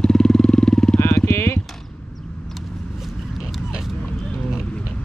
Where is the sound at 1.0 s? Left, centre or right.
Left.